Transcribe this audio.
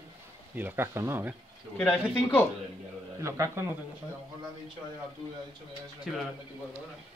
Y los cascos, ¿no? ¿O qué? ¿Qué era F5? Y los cascos no tengo, ¿sabes? A lo mejor le han dicho a tú y ha dicho que es Sí, pero 24 horas.